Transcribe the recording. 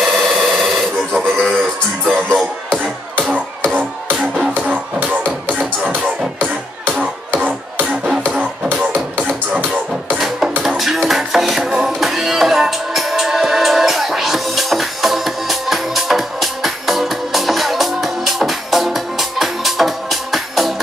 Girl, drop that ass deep down low. Deep down low, deep down low, deep down low, deep down low, deep down low, deep down low.